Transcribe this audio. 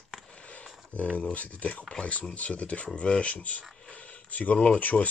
And obviously the decal placements for the different versions. So you've got a lot of choice.